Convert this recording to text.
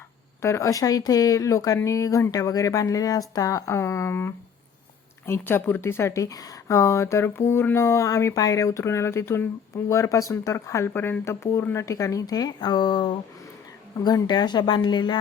तर अशा इथे लोकांनी घंट्या वगैरे बांधलेल्या असतात इच्छापूर्तीसाठी. तर पूर्ण आम्ही पायऱ्या उतरून आलो, तिथून वरपासून तर खालपर्यंत पूर्ण ठिकाणी इथे घंट्या अशा बांधलेल्या.